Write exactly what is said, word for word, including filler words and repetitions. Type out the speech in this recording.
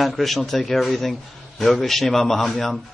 Krishna will take care of everything. Yoga Kshema Mahamyam.